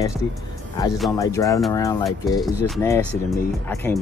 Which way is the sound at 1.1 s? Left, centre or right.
Centre.